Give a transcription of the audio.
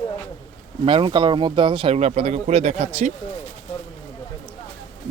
Maroon কালারের মধ্যে আছে শাড়িগুলো, আপনাদেরকে খুলে দেখাচ্ছি।